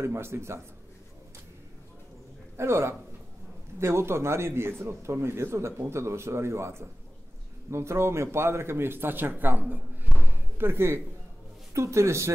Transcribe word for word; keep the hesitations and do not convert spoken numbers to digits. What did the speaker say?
Rimasto intatto. E allora devo tornare indietro, torno indietro dal punto dove sono arrivato. Non trovo mio padre che mi sta cercando, perché tutte le sere